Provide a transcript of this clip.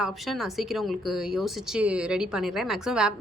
Option நான் சீக்கிரம் உங்களுக்கு யோசித்து ரெடி பண்ணிடுறேன். மேக்ஸிமம்.